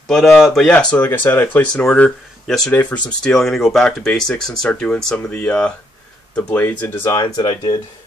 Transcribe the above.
But yeah, so like I said, I placed an order yesterday for some steel. I'm going to go back to basics and start doing some of the blades and designs that I did.